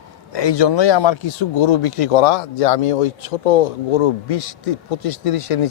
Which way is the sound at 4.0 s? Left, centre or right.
Left.